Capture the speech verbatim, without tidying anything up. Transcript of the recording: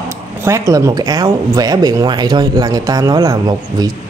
Khoác lên một cái áo vẻ bề ngoài thôi là người ta nói là một vị.